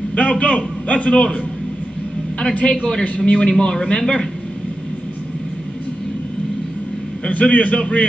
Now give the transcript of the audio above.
Now go! That's an order. I don't take orders from you anymore, remember? Consider yourself.